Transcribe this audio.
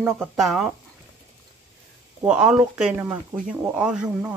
Nó có táo của ó lúc cây nó mà của những ó rong nó.